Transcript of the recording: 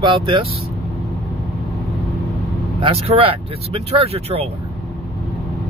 About this. That's correct. It's been Treasure Troller.